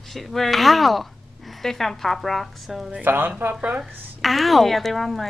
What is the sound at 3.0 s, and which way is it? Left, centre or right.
Speech, right.